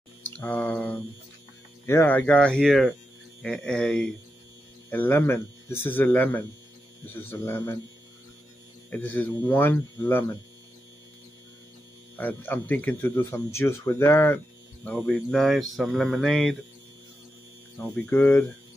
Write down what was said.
Yeah, I got here a lemon. This is a lemon. This is a lemon. And this is one lemon. I'm thinking to do some juice with that. That will be nice. Some lemonade. That will be good.